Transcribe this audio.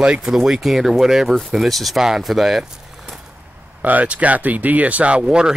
Lake for the weekend or whatever, then this is fine for that. It's got the DSI water